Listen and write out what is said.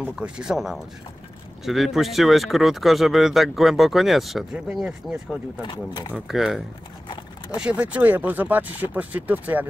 Głębokości są na Odrze. Czyli puściłeś krótko, żeby tak głęboko nie zszedł. Żeby nie schodził tak głęboko. Okej. To się wyczuje, bo zobaczy się po szczytówce, jak